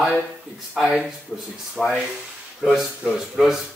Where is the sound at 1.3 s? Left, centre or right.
Centre.